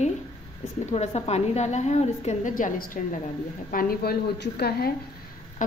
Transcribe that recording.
इसमें थोड़ा सा पानी डाला है और इसके अंदर जाली स्टैंड लगा दिया है। पानी बॉईल हो चुका है। अब